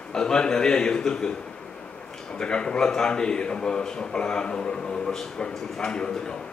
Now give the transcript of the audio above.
அது மாதிரி நிறையா இருந்திருக்கு. அந்த கட்டமெல்லாம் தாண்டி ரொம்ப வருஷம், பல நூறு நூறு வருஷம் பக்கத்தில் தாண்டி வந்துட்டோம்.